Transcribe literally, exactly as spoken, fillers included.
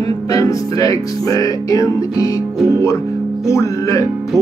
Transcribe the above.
Sträcks med en i år. Olle.